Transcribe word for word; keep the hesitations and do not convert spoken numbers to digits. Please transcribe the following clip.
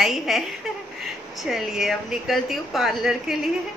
ही है। चलिए अब निकलती हूँ पार्लर के लिए।